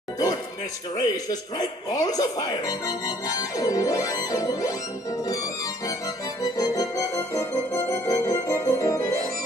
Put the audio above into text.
Goodness gracious, great balls of fire!